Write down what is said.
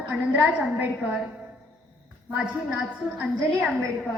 आनंदराज आंबेडकर, माझी नातसून अंजली आंबेडकर.